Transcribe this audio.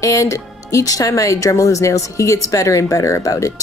And each time I Dremel his nails, he gets better and better about it.